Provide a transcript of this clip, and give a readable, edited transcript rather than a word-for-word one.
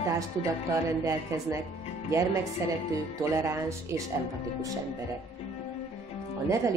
Tudattal rendelkeznek, gyermekszerető, toleráns és empatikus emberek. A nevelés.